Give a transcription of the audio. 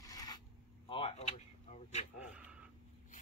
Oh, I over here. Hole.